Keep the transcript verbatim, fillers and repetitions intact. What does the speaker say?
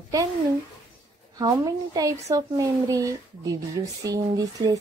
Tell me, how many types of memory did you see in this lesson?